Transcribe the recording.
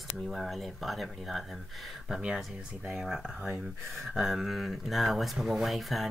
To me where I live, but I don't really like them. But yeah, as you can see, they are at home. Now West Brom away fan.